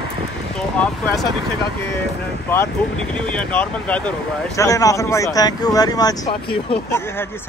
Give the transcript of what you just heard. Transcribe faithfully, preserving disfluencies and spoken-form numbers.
तो आपको ऐसा दिखेगा कि बाहर धूप निकली हुई है, नॉर्मल वेदर होगा। चले नासिर भाई, thank you very much. ये है जी।